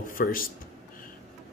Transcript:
First.